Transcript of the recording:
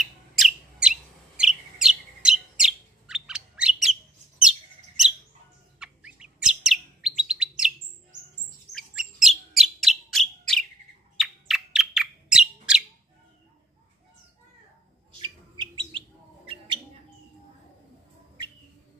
(no speech)